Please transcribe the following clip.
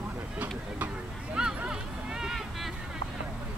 My favorite heavyweight.